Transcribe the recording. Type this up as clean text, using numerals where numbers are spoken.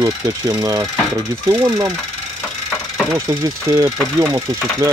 Чем на традиционном, потому что здесь подъем осуществляется.